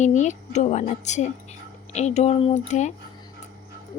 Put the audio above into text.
নিয়ে ডো বানাচ্ছে। এই ডোর মধ্যে।